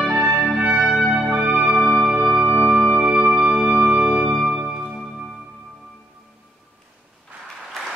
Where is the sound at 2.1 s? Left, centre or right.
Centre.